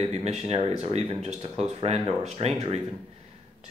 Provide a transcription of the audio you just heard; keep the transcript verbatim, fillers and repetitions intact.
They be missionaries or even just a close friend or a stranger even.